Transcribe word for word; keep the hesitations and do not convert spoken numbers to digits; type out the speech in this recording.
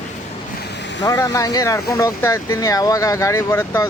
ನೋಡೋಣ, ಹಂಗೆ ನಡ್ಕೊಂಡು ಹೋಗ್ತಾ ಇರ್ತೀನಿ, ಯಾವಾಗ ಗಾಡಿ ಬರುತ್ತೋ.